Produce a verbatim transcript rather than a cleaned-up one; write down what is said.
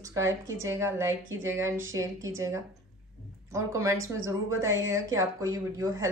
Subscribe कीजिएगा, like कीजिएगा and share कीजिएगा और कमेंट्स में ज़रूर बताइएगा कि आपको ये वीडियो हेल्प।